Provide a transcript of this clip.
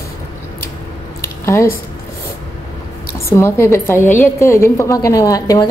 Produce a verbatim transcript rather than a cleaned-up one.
Ais. Semua favorite saya. Ya ke? Jemput makan awak. Terima.